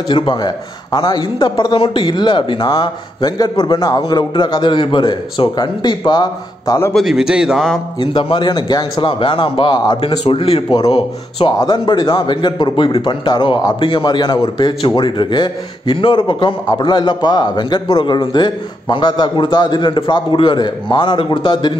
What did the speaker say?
இருப்பாங்க. ஆனால் இந்த படத்தை மட்டும் இல்லை அப்படின்னா வெங்கட் பிரபு அவங்கள விட்டுற கதை எழுதியிருப்பார். ஸோ கண்டிப்பாக தளபதி விஜய் தான் இந்த மாதிரியான கேங்ஸ் எல்லாம் வேணாம்பா அப்படின்னு சொல்லியிருப்பாரோ, ஸோ அதன்படி தான் வெங்கட் பிரபு இப்படி பண்ணிட்டாரோ அப்படிங்கிற மாதிரியான ஒரு பேச்சு ஓடிட்டு இருக்கு. இன்னொரு பக்கம் அப்படிலாம் இல்லைப்பா, வெங்கட் பிரபு வந்து மங்காத்தா கொடுத்தா திடீர்னு 2 ஃப்ளாப் கொடுக்காரு, மாநாடு கொடுத்தா திடீர்னு.